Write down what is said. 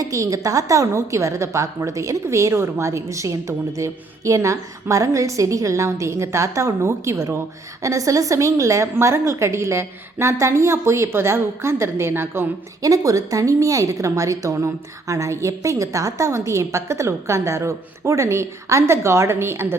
எனக்கு எங்கள் தாத்தாவை நோக்கி வர்றதை பார்க்கும் பொழுது எனக்கு வேறு ஒரு மாதிரி விஷயம் தோணுது. ஏன்னா மரங்கள் செடிகள்லாம் வந்து எங்கள் தாத்தாவை நோக்கி வரும். ஆனால் சில சமயங்களில் மரங்களுக்கு அடியில் நான் தனியாக போய் எப்போதாவது உட்காந்துருந்தேனாக்கும் எனக்கு ஒரு தனிமையாக இருக்கிற மாதிரி தோணும். ஆனால் எப்போ எங்கள் தாத்தா வந்து என் பக்கத்தில் உட்காந்தாரோ உடனே அந்த கார்டனே அந்த.